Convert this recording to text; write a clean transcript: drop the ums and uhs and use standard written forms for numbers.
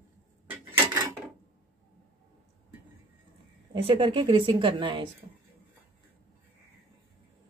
ऐसे करके ग्रीसिंग करना है इसको।